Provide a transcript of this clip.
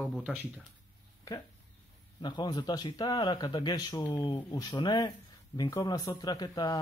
באותה שיטה. כן, נכון, זו אותה שיטה, רק הדגש הוא שונה. במקום לעשות רק את.